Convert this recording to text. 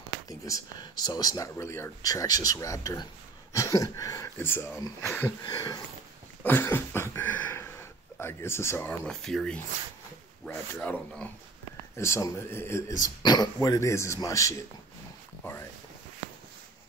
I think it's, so it's not really a Traxxas Raptor. It's I guess it's an Arma Fury Raptor. I don't know. It's something. It's what it is. It's my shit. All right.